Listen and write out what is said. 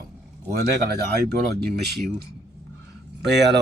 ဝယ်တဲ့ကလည်းအာပြောတော့ကြီးမရှိဘူးပဲရတော့။